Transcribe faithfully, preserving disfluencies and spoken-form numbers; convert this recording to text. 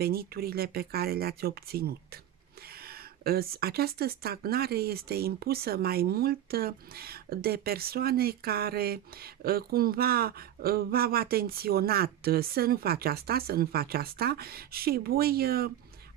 Veniturile pe care le-ați obținut. Această stagnare este impusă mai mult de persoane care cumva v-au atenționat să nu faci asta, să nu faci asta și voi.